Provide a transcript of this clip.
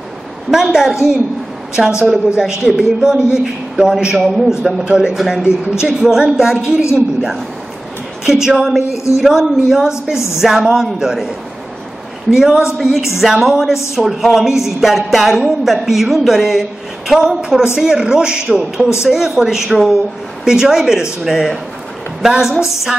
من در این چند سال گذشته به عنوان یک دانش آموز و مطالعه کننده کوچک واقعا درگیر این بودم که جامعه ایران نیاز به زمان داره، نیاز به یک زمان صلح‌آمیزی در درون و بیرون داره تا اون پروسه رشد و توسعه خودش رو به جایی برسونه و از اون.